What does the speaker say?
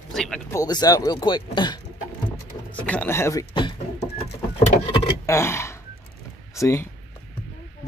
See if I can pull this out real quick. It's kind of heavy. See?